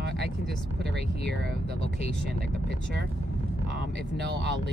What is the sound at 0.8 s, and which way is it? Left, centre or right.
Speech, right.